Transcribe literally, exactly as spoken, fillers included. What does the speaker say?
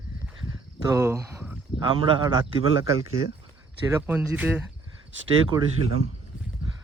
তো আমরা রাত্রিবেলা কালকে চেরাপুঞ্জিতে স্টে করেছিলাম।